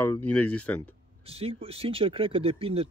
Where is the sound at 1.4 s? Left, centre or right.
Right.